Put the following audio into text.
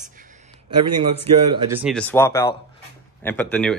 Everything looks good. I just need to swap out and put the new